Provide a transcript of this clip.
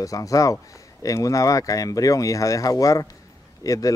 De Sansao, en una vaca embrión, hija de jaguar, es de